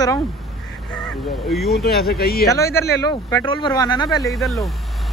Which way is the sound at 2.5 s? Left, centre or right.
Centre.